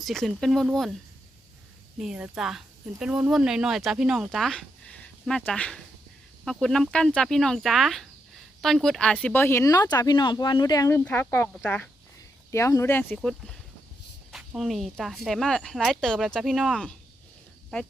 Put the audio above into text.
สิขึ้นเป็นวนๆนี่ละจ้ะขึ้นเป็นวนๆหน่อยๆจ้ะพี่น้องจ้า มาจ้ะ มาขุดน้ำกันจ้ะพี่น้องจ้า ตอนขุดอาจสิบ่เห็นเนาะจ้ะพี่น้องเพราะว่าหนูแดงลืมขากล่องจ้ะ เดี๋ยวหนูแดงสิขุด ตรงนี้จ้ะได้มาหลายเติบแล้วจ้ะพี่น้อง หลาย